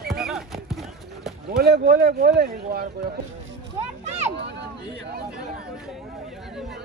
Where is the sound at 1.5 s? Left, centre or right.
Right.